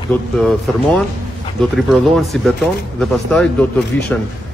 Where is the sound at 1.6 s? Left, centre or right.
Centre.